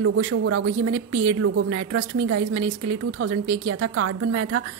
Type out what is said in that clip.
लोगो show हो रहा होगा, ये मैंने पेड लोगो बनाया। Trust me guys, मैंने इसके लिए 2000 पे किया था, कार्ड बनवाया था।